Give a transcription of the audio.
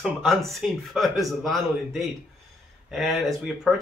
Some unseen photos of Arnold indeed. And as we approach